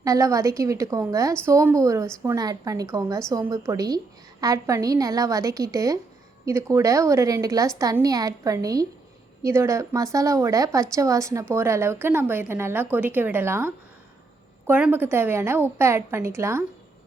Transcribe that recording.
நல்லா வதக்கி விட்டுக்கோங்க. சோம்பு ஒரு ஸ்பூன் ஆட் பண்ணிக்கோங்க. சோம்பு பொடி ஆட் பண்ணி நல்லா வதக்கிட்டு இது கூட ஒரு 2 கிளாஸ் தண்ணி ஆட் பண்ணி இதோட மசாலாவோட பச்சை வாசனை போகிற அளவுக்கு நம்ம இதை நல்லா கொதிக்க விடலாம். குழம்புக்கு தேவையான உப்பை ஆட் பண்ணிக்கலாம்.